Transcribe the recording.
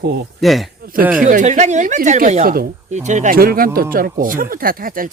네. 키가 절간이 얼마 짧아요? 이렇게 커도 이 절간이. 절간도 짧고. 전부 다 짧.